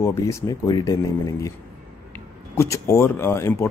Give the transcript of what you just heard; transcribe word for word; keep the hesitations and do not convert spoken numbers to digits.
अभी इसमें कोई डिटेल नहीं मिलेंगी। कुछ और इम्पोर्टेंट।